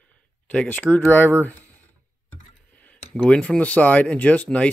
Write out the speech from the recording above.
Take a screwdriver, go in from the side and just nice